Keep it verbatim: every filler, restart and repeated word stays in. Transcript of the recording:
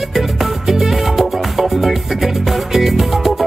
We're up all night to get lucky.